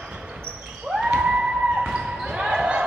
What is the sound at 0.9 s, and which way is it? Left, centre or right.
Basketball bounce, centre.